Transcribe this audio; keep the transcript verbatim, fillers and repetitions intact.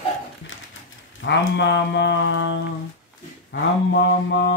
Amama, amama.